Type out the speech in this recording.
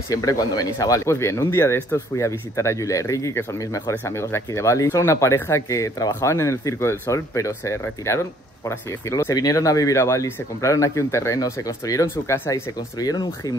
Siempre cuando venís a Bali. Pues bien, un día de estos fui a visitar a Julia y Ricky, que son mis mejores amigos de aquí de Bali. Son una pareja que trabajaban en el Circo del Sol, pero se retiraron, por así decirlo. Se vinieron a vivir a Bali, se compraron aquí un terreno, se construyeron su casa y se construyeron un gimnasio.